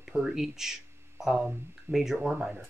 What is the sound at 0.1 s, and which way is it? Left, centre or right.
Speech, centre.